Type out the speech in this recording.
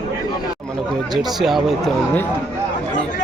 మనకు జెర్సీ ఆవు అయితే ఉంది.